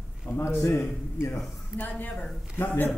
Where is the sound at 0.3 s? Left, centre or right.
Left.